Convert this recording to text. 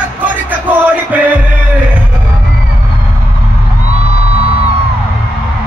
கொடுக்க கோடி பேரு.